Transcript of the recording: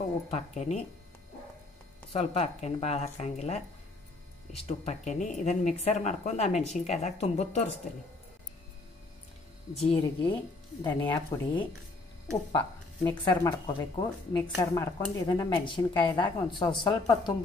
ಉಪ್ಪು ಹಾಕ್ಕೇನಿ, ಸ್ವಲ್ಪ ಹಾಕ್ಕೇನಿ, ಭಾಳ ಹಾಕಂಗಿಲ್ಲ. ಇಷ್ಟು ಉಪ್ಪು ಹಾಕ್ಕೇನಿ. ಇದನ್ನು ಮಿಕ್ಸರ್ ಮಾಡ್ಕೊಂಡು ಆ ಮೆಣಸಿನ್ಕಾಯ್ದಾಗ ತುಂಬುದು ತೋರಿಸ್ತೀನಿ. ಜೀರಿಗೆ, ಧನಿಯಾ ಪುಡಿ, ಉಪ್ಪು ಮಿಕ್ಸರ್ ಮಾಡ್ಕೋಬೇಕು. ಮಿಕ್ಸರ್ ಮಾಡ್ಕೊಂಡು ಇದನ್ನು ಮೆಣಸಿನ್ಕಾಯ್ದಾಗ ಒಂದು ಸ್ವಲ್ಪ ಸ್ವಲ್ಪ ತುಂಬ.